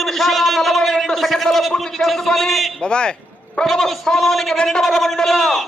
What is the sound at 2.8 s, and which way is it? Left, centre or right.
Speech, centre.